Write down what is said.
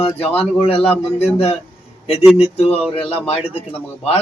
ಜವಾನ್ಗಳೆಲ್ಲ ಮುಂದಿಂದ ಎದಿ ನಿಂತು ಅವರೆಲ್ಲ ಮಾಡಿದ್ದಕ್ಕೆ ನಮಗೆ ಭಾಳ.